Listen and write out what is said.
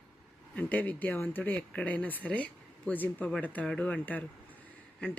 అంటే విద్యావంతుడు ఎక్కడైనా సరే పూజింపబడతాడు అంటారు. అంటే.